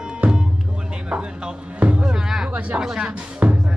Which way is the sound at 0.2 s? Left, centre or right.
Right.